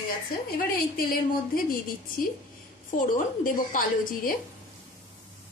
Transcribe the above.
গেছে। এবারে এই তেলের মধ্যে দিয়ে দিচ্ছি ফোড়ন, দেব কালো জিরে।